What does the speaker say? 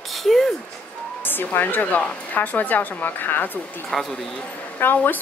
Cute，喜欢这个，他说叫什么卡祖笛。卡祖笛。然后我。